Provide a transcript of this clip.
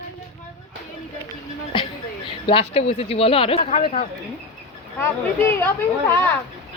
লাস্টে বসেছি বলো, আরো খাবে থাক।